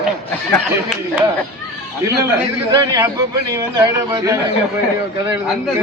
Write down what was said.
இல்ல இல்ல. இதுக்குதான் நீ அப்பப்ப நீ வந்து ஹைதராபாத் அங்க போய் கதை எழுத.